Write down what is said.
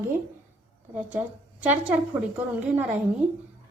तर याच्या चार चार फोडी करून घेणार आहे मी.